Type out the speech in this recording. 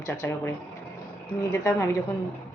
4 চাকা করে নিয়ে যেতাম। আমি যখন।